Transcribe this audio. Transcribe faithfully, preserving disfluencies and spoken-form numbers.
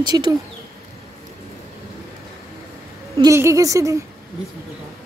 छिटू गिलकी कैसे दी? बीस रुपये।